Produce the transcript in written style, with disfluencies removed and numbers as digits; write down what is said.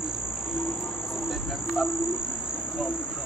C'est peut-être même pas pour le genre.